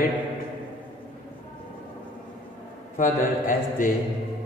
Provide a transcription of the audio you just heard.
Further as they.